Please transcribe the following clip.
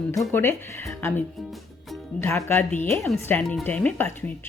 বন্ধ করে আমি ঢাকা দিয়ে আমি স্ট্যান্ডিং টাইমে 5 মিনিট।